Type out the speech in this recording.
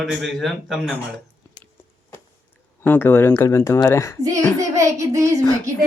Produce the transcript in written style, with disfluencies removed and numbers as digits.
Notification તમને મળે. શું કેવું રિંકલબેન તમારે? જે વિજયભાઈ કીધું એ જ મેં કીધું.